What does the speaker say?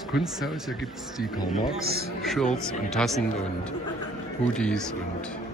Kunsthaus, hier gibt es die Karl Marx Shirts und Tassen und Hoodies und